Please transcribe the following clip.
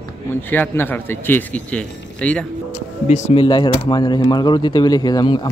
منشیات نه خرڅوي، چیز کی چای، صحیح ده. بسم الله الرحمن الرحیم. ملګرو، دې ته ویلی شي زموږ.